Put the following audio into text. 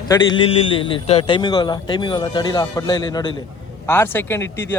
ತಡಿ, ಇಲ್ಲಿ ಇಲ್ಲಿ ಇಲ್ಲಿ ಇಲ್ಲಿ ಟೈಮಿಗೆ ಹೋಗಲ್ಲ, ಟೈಮಿಗೆ ಹೋಗಲ್ಲ, ತಡಿಲ್ಲ, ಕೊಡ್ಲ. ಇಲ್ಲಿ ನೋಡಿ, ಇಲ್ಲಿ 6 ಸೆಕೆಂಡ್ ಇಟ್ಟಿದ್ಯಾ.